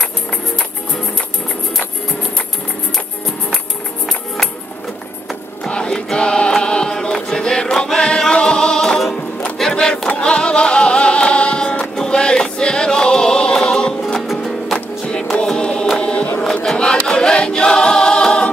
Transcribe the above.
Mágica noche de Romero que perfumaba nube y cielo, chico rotaban los leños.